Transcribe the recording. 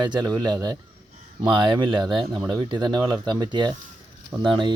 ചിലവില്ലാതെ മായമില്ലാതെ നമ്മുടെ വീട്ടിൽ തന്നെ വളർത്താൻ പറ്റിയ ഒന്നാണ്.